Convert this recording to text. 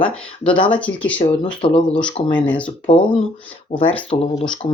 Додала тільки ще одну столову ложку майонезу, повну уверх столову ложку.